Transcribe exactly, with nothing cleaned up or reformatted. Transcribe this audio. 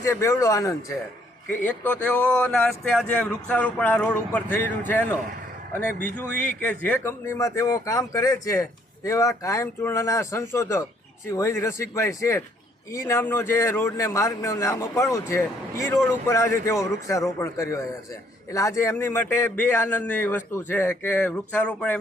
જે બેવડો આનંદ છે કે એક તો તેઓના હસ્તે આજે વૃક્ષારોપણ આ રોડ ઉપર થઈ રહ્યું છે એનો, અને બીજું એ કે જે કંપનીમાં તેઓ કામ કરે છે તેવા કાયમ ચૂર્ણના સંશોધક શ્રી વૈદ રસિકભાઈ શેઠ એ નામનો જે રોડને માર્ગનું નામ અપાણું છે એ રોડ ઉપર આજે તેઓ વૃક્ષારોપણ કરી રહ્યા છે. એટલે આજે એમની માટે બે આનંદની વસ્તુ છે કે વૃક્ષારોપણ.